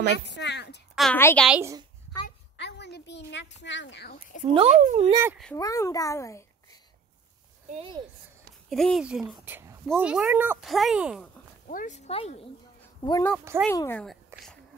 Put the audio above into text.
Next round. Hi guys. Hi, I want to be next round now. No next round, Alex. It is. It isn't. Well, we're not playing. We're playing. We're not playing, Alex.